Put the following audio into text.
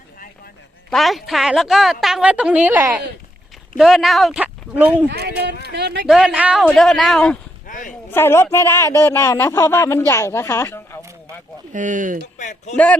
ไปถ่ายแล้วก็ตั้งไว้ตรงนี้แหละ เดินเอาลุง เดินเอา เดินเอา ใส่รถไม่ได้เดินเอานะ เพราะว่ามันใหญ่นะคะ เออ เดิน